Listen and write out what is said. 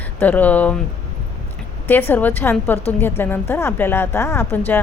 तर ते सर्व छान परतून घेतल्यानंतर आपल्याला आता आपण ज्या